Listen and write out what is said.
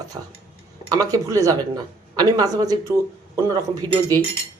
কথা, আমাকে ভুলে যাবেন না। আমি মাঝে মাঝে একটু অন্যরকম ভিডিও দিই।